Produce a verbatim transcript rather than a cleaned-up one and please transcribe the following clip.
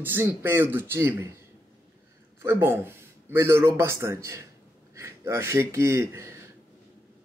O desempenho do time foi bom, melhorou bastante. Eu achei que